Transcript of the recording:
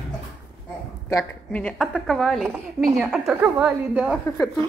Так, меня атаковали, да, хохотушка.